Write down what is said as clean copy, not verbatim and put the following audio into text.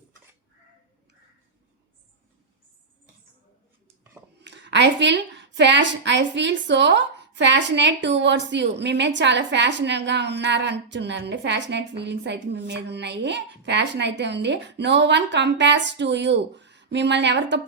I feel so passionate towards you. మీ మీద చాలా ఫ్యాషన్గా ఉన్నారు అంటున్నారండి. ఫ్యాషనేట్ ఫీలింగ్స్ అయితే మీ మీద ఉన్నాయి, ఫ్యాషన్ అయితే ఉంది. No one compares to you. మిమ్మల్ని ఎవరితో